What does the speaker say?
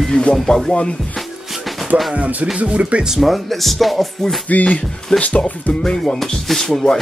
You one by one. Bam! So these are all the bits, man. Let's start off with the main one, which is this one right